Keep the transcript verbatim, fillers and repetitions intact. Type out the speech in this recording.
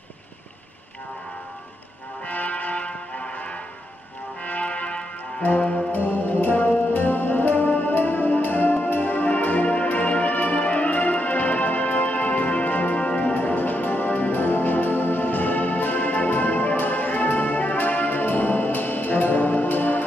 (no speech)